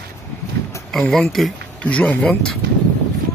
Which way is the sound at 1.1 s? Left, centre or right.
Centre.